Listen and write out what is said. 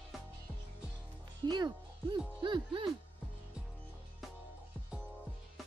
You.